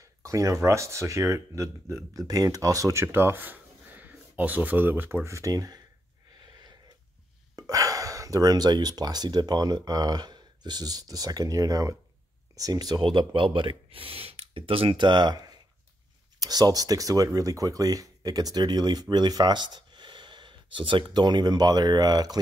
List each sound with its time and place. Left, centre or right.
0.0 s speech: right
5.3 s speech: right
7.5 s speech: right
14.9 s speech: right